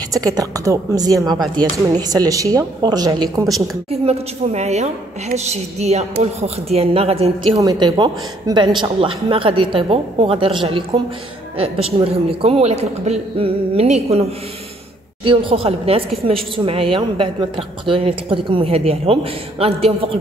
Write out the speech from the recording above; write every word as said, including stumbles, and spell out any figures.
حتى كيترقدوا مزيان مع بعضياتهم، يعني حتى العشية، ونرجع لكم باش نكمل. كيف ما كتشوفوا معايا ها الشهديه والخوخ ديالنا غادي نديهم يطيبوا، من بعد ان شاء الله ما غادي يطيبوا وغادي نرجع لكم باش نوريهم لكم. ولكن قبل مني يكونوا ديال الخوخ البنات كيف ما شفتوا معايا من بعد ما ترقدوا، يعني تلقوا ديك المياه ديالهم، غنديهم فوق.